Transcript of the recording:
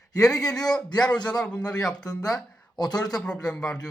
Yeri geliyor diğer hocalar bunları yaptığında otorite problemi var diyor.